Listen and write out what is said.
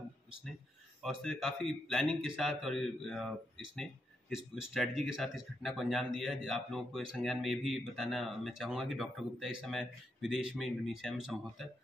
उसने और उसने काफ़ी प्लानिंग के साथ और इसने इस स्ट्रेटजी के साथ इस घटना को अंजाम दिया है। आप लोगों को इस संज्ञान में ये भी बताना मैं चाहूँगा कि डॉक्टर गुप्ता इस समय विदेश में, इंडोनेशिया में संभवतः।